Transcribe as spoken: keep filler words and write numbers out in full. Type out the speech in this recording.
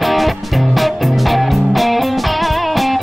(no speech)